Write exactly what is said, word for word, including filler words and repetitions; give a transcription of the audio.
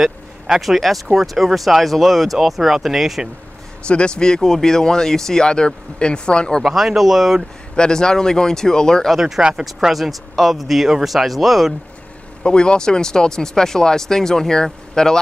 It actually escorts oversized loads all throughout the nation. So this vehicle would be the one that you see either in front or behind a load that is not only going to alert other traffic's presence of the oversized load, but we've also installed some specialized things on here that allow